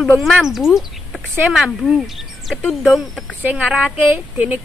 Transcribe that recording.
Tembung mambu tegese mambu, ketundung tegese ngarahake, dene.